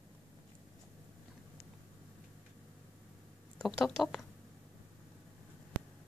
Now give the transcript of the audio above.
Топ, топ, топ.